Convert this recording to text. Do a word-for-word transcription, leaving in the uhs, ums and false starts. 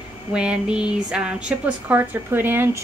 When these um, chipless carts are put in,